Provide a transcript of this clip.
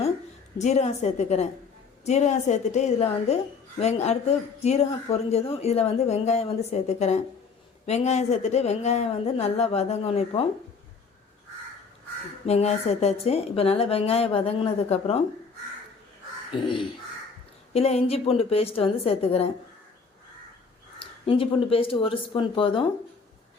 ஜீரகம் சேர்த்துக்கிறேன். ஜீரகம் சேர்த்துட்டு இதில் வந்து அடுத்து ஜீரகம் பொரிஞ்சதும் இதில் வந்து வெங்காயம் வந்து சேர்த்துக்கிறேன். வெங்காயம் சேர்த்துட்டு வெங்காயம் வந்து நல்லா வதங்கணும். இப்போ வெங்காயம் சேர்த்தாச்சு. இப்போ நல்லா வெங்காயம் வதங்கினதுக்கப்புறம் இல்லை இஞ்சி பூண்டு பேஸ்ட்டு வந்து சேர்த்துக்கிறேன். இஞ்சி பூண்டு பேஸ்ட்டு ஒரு ஸ்பூன் போதும்.